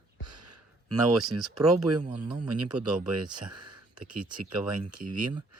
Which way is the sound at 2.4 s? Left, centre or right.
Right.